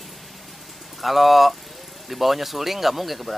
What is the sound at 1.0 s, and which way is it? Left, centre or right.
Speech, centre.